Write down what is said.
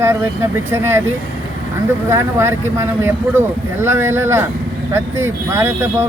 గారు పెట్టిన భిక్షనే అది. అందుకు గాను వారికి మనం ఎప్పుడు ఎల్లవేళలా ప్రతి భారత.